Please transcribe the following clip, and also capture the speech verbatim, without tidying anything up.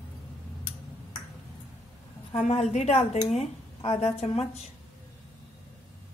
हम हल्दी डाल देंगे आधा चम्मच।